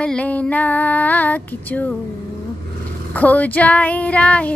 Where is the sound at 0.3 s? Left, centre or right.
Left.